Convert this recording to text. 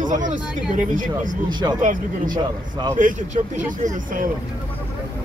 Zamanda siz de görebilecek miyiz bu tarz bir durumda? İnşallah. Sağ olun. Peki, çok teşekkür ederiz. Sağ olun.